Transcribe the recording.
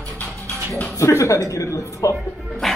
Trying to get it lift off.